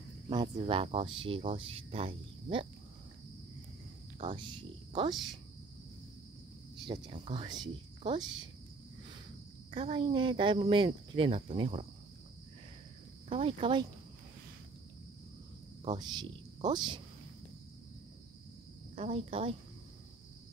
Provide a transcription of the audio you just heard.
まずはゴシゴシタイム。ゴシゴシ。シロちゃんゴシゴシ。かわいいね。だいぶ目きれいになったね、ほら。かわいいかわいい。ゴシゴシ。かわいいかわいい。